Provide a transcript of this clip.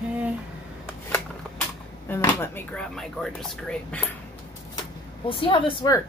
Okay. And then let me grab my gorgeous grape. We'll see how this works.